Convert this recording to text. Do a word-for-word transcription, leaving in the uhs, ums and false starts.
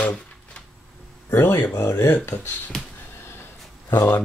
Really about it. That's how I'm.